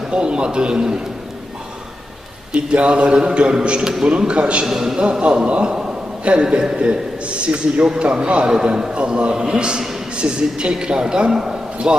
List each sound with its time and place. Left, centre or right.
0.1 s a man's voice: right
2.5 s a man's voice: right
4.6 s a man's voice: centre
5.2 s a man's voice: right